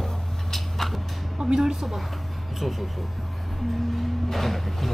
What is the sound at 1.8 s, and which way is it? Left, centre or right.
Speech, centre.